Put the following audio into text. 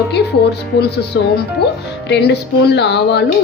4 spoons సోంపు, 2 స్పూన్లు ఆవాలు,